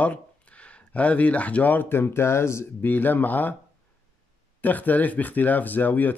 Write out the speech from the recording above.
هذه الأحجار تمتاز بلمعة تختلف باختلاف زاوية.